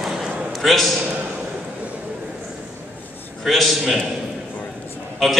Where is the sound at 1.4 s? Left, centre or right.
Right.